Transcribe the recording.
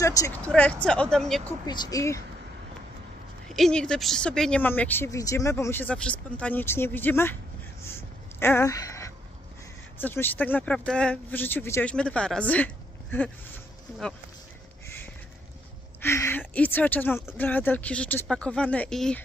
Rzeczy, które chce ode mnie kupić i nigdy przy sobie nie mam, jak się widzimy, bo my się zawsze spontanicznie widzimy. Znaczy my się tak naprawdę w życiu widzieliśmy dwa razy. No. I cały czas mam dla Adelki rzeczy spakowane i